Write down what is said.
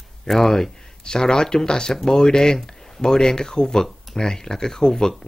Rồi sau đó chúng ta sẽ bôi đen cái khu vực này là cái khu vực.